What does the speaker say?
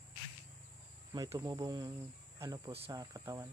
May tumubong ano po sa katawan.